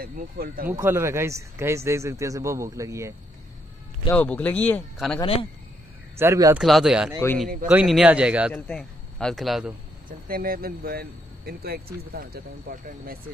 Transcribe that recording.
मुंह खोलता। मुंह खोल रहा है गाइस। गाइस देख सकते हैं, बहुत भूख लगी है। क्या वो भूख लगी है? खाना खाने सर भी हाथ खिला दो यार। कोई नहीं, कोई नहीं, नहीं आ जाएगा। चलते हैं, हाथ खिला दो, चलते हैं। मैं इनको एक चीज बताना चाहता हूँ, इंपॉर्टेंट मैसेज।